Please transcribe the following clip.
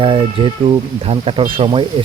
যেহেতু ধান কাটার সময়।